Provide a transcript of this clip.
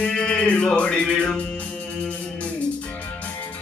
ஓடிவிடும்.